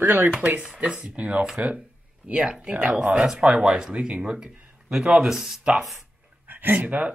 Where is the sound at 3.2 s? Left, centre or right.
Centre.